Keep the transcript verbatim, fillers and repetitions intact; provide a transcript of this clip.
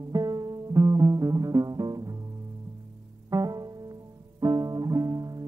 (no speech)